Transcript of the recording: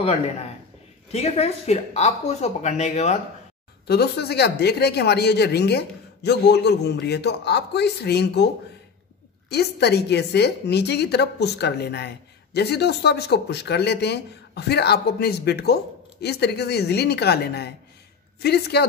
पकड़ लेना है। ठीक है फ्रेंड्स, फिर आपको इसको पकड़ने के बाद तो दोस्तों जैसे कि आप देख रहे हैं कि हमारी ये जो रिंग है जो गोल गोल घूम रही है, तो आपको इस रिंग को इस तरीके से नीचे की तरफ पुश कर लेना है। जैसे दोस्तों आप इसको पुश कर लेते हैं, फिर आपको अपने इस बिट को इस तरीके से इजीली निकाल लेना है। फिर इसके बाद।